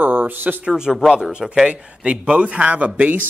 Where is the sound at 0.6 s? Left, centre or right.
Centre.